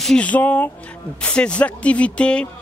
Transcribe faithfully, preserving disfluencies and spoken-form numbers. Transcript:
Diffusons ces activités.